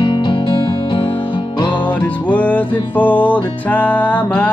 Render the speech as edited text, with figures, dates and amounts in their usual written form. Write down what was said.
But it's worth it for the time.